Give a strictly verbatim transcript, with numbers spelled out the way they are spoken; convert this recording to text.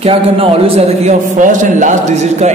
क्या करना, ऑलवेज याद रखिएगा first and last digit का।